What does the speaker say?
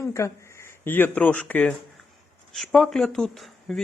Є трошки шпакля тут.